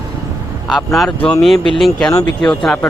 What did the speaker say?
আপনার জমি বিল্ডিং কেন বিক্রি হচ্ছে না? আপনার।